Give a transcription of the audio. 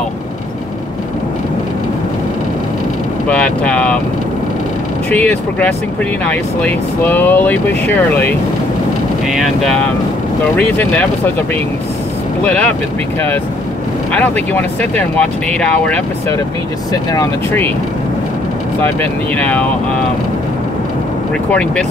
But tree is progressing pretty nicely, slowly but surely. And the reason the episodes are being split up is because I don't think you want to sit there and watch an 8-hour episode of me just sitting there on the tree. So I've been, you know, recording bits.